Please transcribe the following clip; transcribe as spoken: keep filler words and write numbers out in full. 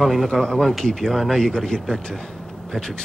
Colleen, look, I, I won't keep you. I know you've got to get back to Patrick's.